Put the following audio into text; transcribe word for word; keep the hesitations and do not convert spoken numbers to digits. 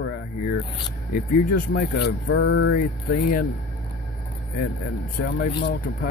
Right here, if you just make a very thin, and, and see I made multiple.